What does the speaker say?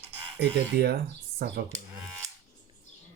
এটা দিয়া সাফা করবেন।